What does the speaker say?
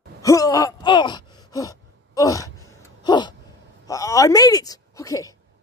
I made it! Okay.